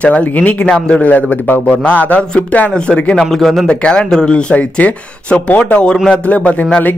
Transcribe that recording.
Channel. இன்னைக்கு நாம் இந்த வீடியோவில் எதை பற்றி பார்க்க போறோம்னா, அதாவது 5th ஆனிவர்சரிக்கு நம்மளுக்கு வந்து இந்த கேலண்டர் ரிலீஸ் ஆயிடுச்சு. ஸோ போட்ட ஒரு மணி நேரத்துலேயே பார்த்தீங்கன்னா லீக்.